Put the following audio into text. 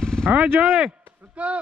All right, Johnny. Let's go.